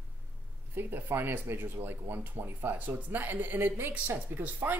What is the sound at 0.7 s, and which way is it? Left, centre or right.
Speech, right.